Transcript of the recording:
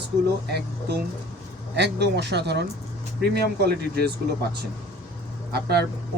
ড্রেসগুলো একদম একদম অসাধারণ প্রিমিয়াম কোয়ালিটির ড্রেসগুলো পাচ্ছেন আপনার।